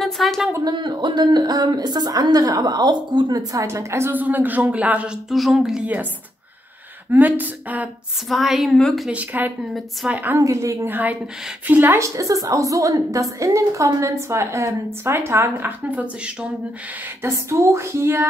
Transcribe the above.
Eine Zeit lang und dann ist das andere aber auch gut eine Zeit lang. Also so eine Jonglage, du jonglierst mit zwei Möglichkeiten, mit zwei Angelegenheiten. Vielleicht ist es auch so, dass in den kommenden 2 Tagen, 48 Stunden, dass du hier